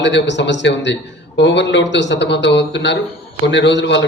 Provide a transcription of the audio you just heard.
వాళ్ళది ఒక సమస్య ఉంది. ఓవర్లోడ్తో సతమతం అవుతున్నారు. కొన్ని రోజులు వాళ్ళు.